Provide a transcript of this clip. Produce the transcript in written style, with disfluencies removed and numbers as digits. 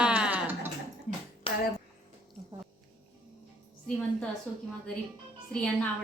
श्रीमंत असो किंवा गरीब, स्त्रियांना आवड.